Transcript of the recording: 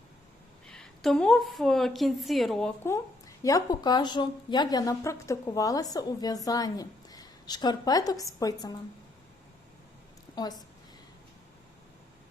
Тому в кінці року я покажу, як я напрактикувалася у в'язанні шкарпеток спицями. Ось.